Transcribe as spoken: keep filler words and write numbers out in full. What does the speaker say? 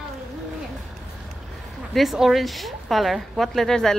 This orange color. What letter is that?